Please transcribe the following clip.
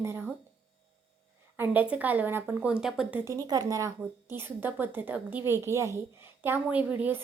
आहोत. अंड्याचं कालवण आपण कोणत्या पद्धतीने करणार आहोत तीसुद्धा पद्धत अगदी वेगळी आहे, त्यामुळे व्हिडिओ.